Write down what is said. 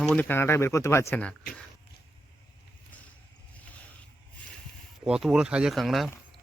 বন্ধু কাঁকড়াটা বের করতে পারছে না, কত বড় সাইজের কাঁকড়া।